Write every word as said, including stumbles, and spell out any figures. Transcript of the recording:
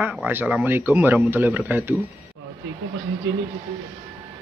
Wassalamualaikum warahmatullahi wabarakatuh. Iku pas cilik situ.